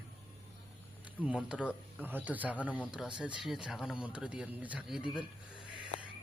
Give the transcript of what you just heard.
মন্ত্র হয়তো জাগানো মন্ত্র আছে, সে জাগানো মন্ত্র দিয়ে আপনি ঝাঁকিয়ে দিবেন।